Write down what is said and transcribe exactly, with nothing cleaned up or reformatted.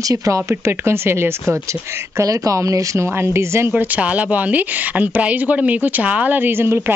మంచి ప్రాఫిట్ పెట్టుకొని సేల్ చేసుకోవచ్చు. Colour combination and design కూడా చాలా బాగుంది. అండ్ ప్రైస్ కూడా మీకు చాలా రీజనబుల్.